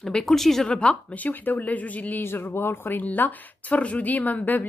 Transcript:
نبغي كلشي يجربها، ماشي وحده ولا جوج اللي يجربوها والاخرين لا. تفرجوا ديما من باب.